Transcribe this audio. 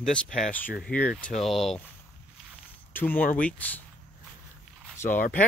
This pasture here till 2 more weeks. So our